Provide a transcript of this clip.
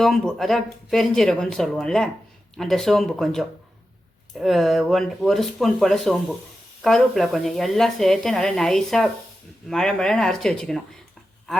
சோம்பு, அதான் பெருஞ்சீரகம்னு சொல்லுவோம்ல, அந்த சோம்பு கொஞ்சம், ஒரு ஸ்பூன் போல் சோம்பு, கருவேப்பிலை கொஞ்சம், எல்லாம் சேர்த்து நல்லா நைஸாக மழை மழைன்னு அரைச்சி வச்சுக்கணும்.